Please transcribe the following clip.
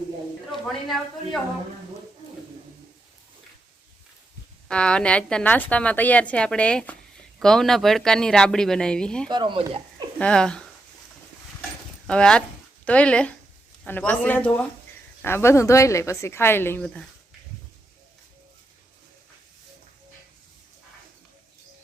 ભણીને આવતો રહ્યો હો. હા, અને આજના નાસ્તામાં તૈયાર છે આપણે ઘઉંના ભડકાની રાબડી બનાવી હે. કરો મજા. હા, હવે હાથ ધોઈ લે અને પછી પગ ના ધોવા. હા, બધું ધોઈ લે, પછી ખાઈ લઈ બધા.